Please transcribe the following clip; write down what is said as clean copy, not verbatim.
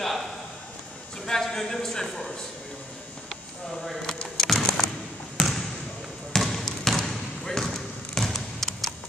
So Pat, you're going to demonstrate for us. Right. Wait.